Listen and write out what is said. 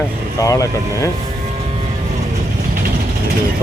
ஒரு காளை கன்று. இது.